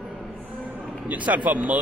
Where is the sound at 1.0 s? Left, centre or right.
Right.